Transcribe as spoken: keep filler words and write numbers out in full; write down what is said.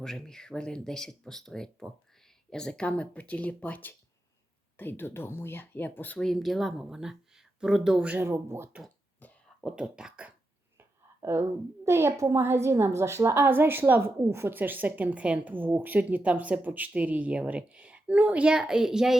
Боже мій, хвилин десять постоять, по язиками потіліпать. Та й додому я. Я по своїм ділам, а вона продовжить роботу. Ото так. Е, Де я по магазинам зайшла? А, зайшла в УФО, це ж секонд-хенд в УХ. Сьогодні там все по чотири євро. Ну, я, я.